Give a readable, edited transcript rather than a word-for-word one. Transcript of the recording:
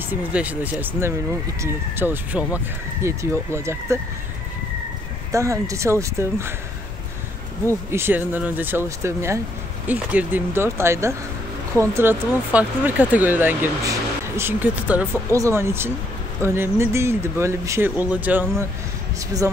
Geçtiğimiz 5 yıl içerisinde minimum 2 yıl çalışmış olmak yetiyor olacaktı. Daha önce çalıştığım, bu iş yerinden önce çalıştığım yer ilk girdiğim 4 ayda kontratımın farklı bir kategoriden girmiş. İşin kötü tarafı o zaman için önemli değildi. Böyle bir şey olacağını hiçbir zaman